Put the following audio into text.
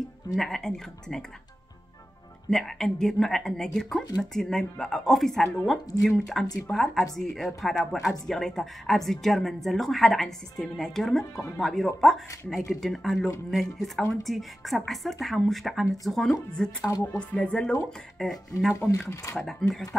ንዕአን ኢኽን ትነግራ። ንዕአን ነጊርኩም መቲ ናይ office ኣለዎም፣ Jugendamt ይበሃል። ኣብዚ ፓዳቦን፣ ኣብዚ ይቕሬታ፣ ኣብዚ ጀርመን ዘለኹም ሓደ ዓይነት system እዩ ናይ ጀርመን፣ ከምኡ ድማ ኣብ ኢሮጳ ናይ ግድን ኣሎ። ናይ ህፃውንቲ ክሳብ 15 ዓመት ዝኾኑ ዝጣበቁ ስለ ዘለዉ ናብኦም ኢኹም ትኸዳ እንድሕር።